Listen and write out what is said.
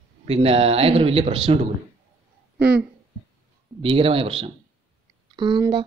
പിന്നെ അയാൾക്കൊരു വലിയ പ്രശ്നമുണ്ട് പോലും, ഭീകരമായ പ്രശ്നം. എന്താ?